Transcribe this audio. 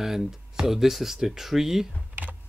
And so this is the tree.